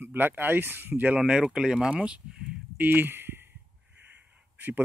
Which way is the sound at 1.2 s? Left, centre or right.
Centre.